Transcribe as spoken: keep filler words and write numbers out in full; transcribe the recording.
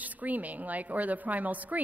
Screaming, like, or the primal scream.